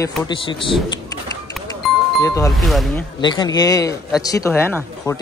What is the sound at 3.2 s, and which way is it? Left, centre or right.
Speech, centre.